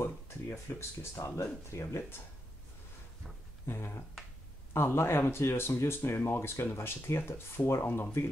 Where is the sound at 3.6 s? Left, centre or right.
Left.